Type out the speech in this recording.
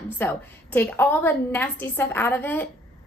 So take all the nasty stuff out of it.